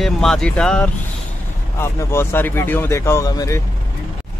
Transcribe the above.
माझीटार आपने बहुत सारी वीडियो में देखा होगा मेरे।